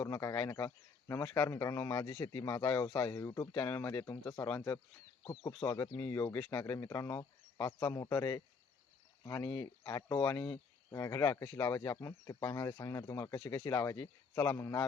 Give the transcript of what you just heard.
करू नका, काय नका. नमस्कार मित्रांनो, माझी शेती माझा व्यवसाय यूट्यूब चॅनलमध्ये तुमचं सर्वांचं खूप खूप स्वागत. मी योगेश नागरे. मित्रांनो, 5चा मोटर आहे आणि ऑटो आणि घड्याळ कशी लावायची आपण ते पाहणार, सांगणार तुम्हाला कशी कशी लावायची. चला मग ना.